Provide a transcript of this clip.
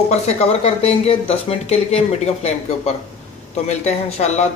ऊपर से कवर कर देंगे 10 मिनट के लिए मीडियम फ्लेम के ऊपर। तो मिलते हैं इंशाल्लाह।